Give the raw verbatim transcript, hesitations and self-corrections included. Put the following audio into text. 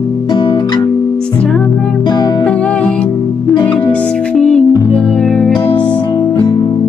Strumming my pain with his fingers.